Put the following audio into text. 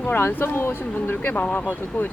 걸 안 써보신 분들 꽤 많아가지고.